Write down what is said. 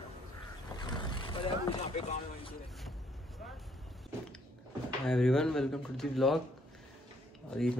Hi everyone, welcome to the vlog. और ये।